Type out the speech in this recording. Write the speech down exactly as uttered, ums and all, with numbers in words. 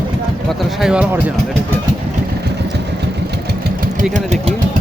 বাচ্চাটা শাহিওয়াল অরিজিনাল, এটা ঠিক আছে। এখানে দেখি।